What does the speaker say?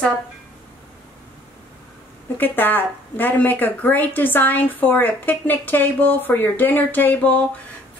Up. Look at that. That'll make a great design for a picnic table, for your dinner table.